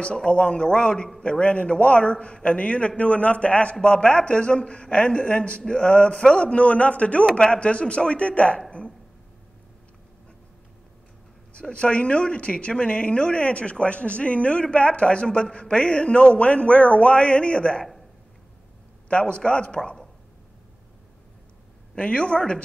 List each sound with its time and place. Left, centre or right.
0.0 s speech: left
11.7 s speech: left
19.0 s speech: left
21.9 s speech: left